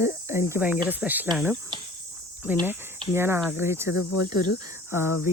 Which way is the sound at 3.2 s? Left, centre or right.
Right.